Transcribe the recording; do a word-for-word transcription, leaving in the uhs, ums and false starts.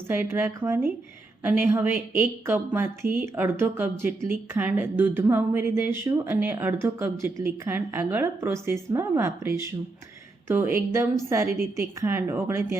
Side રાખવાની. અને હવે એક કપમાંથી અડધો કપ જેટલી ખાંડ દૂધમાં ઉમેરી દઈશું અને અડધો કપ જેટલી ખાંડ આગળ પ્રોસેસમાં વાપરીશું. તો એકદમ સારી રીતે ખાંડ ઓગળે ત્યાં.